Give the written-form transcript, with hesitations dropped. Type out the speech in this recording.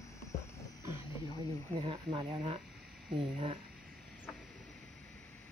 เดี๋ยวให้ดูนะฮะมาแล้วนะฮะนี่นะฮะ